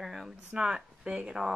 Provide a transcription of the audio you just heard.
It's not big at all.